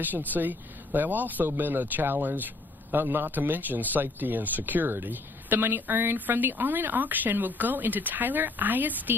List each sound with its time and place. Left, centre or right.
0.0 s speech: right